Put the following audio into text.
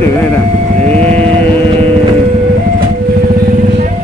Đây này.